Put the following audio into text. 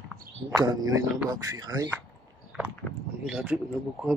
Nou kamion ena bank feray. La, tout, ena boukou.